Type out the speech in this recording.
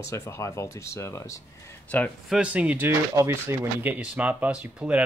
Also for high voltage servos. So first thing you do, obviously, when you get your SmartBus, you pull it out.